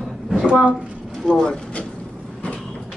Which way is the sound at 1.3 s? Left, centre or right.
Centre.